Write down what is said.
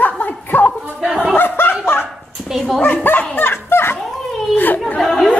Got my coat. Fable, you hey. Hey, you know.